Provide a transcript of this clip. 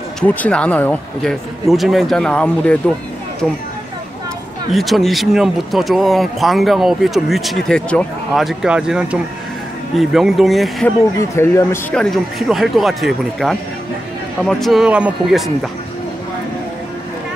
좋진 않아요. 이게 요즘에 이제 아무래도 좀 2020년부터 좀 관광업이 좀 위축이 됐죠. 아직까지는 좀 이 명동이 회복이 되려면 시간이 좀 필요할 것 같아요. 보니까 한번 쭉 한번 보겠습니다.